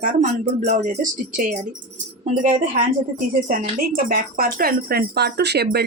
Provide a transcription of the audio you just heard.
మనం ఇప్పుడు బ్లౌజ్ అయితే స్టిచ్ చేయాలి. ముందుగా అయితే హ్యాండ్స్ అయితే తీసేసానండి. ఇంకా back part and front part shape belt.